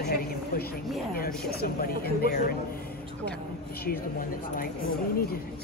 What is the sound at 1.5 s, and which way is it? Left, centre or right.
Speech, left.